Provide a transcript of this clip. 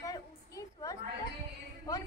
कर ऊँटनी स्वस्थ और।